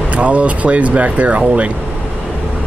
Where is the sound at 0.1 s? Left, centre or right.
Right.